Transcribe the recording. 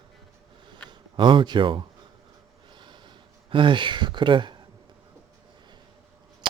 아우 귀여워. 에휴, 그래.